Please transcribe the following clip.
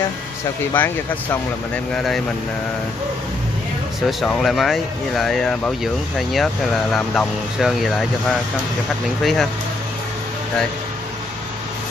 Sau khi bán cho khách xong là mình đem ra đây mình sửa soạn lại máy với lại bảo dưỡng thay nhớt hay là làm đồng sơn gì lại cho khách miễn phí ha. Đây.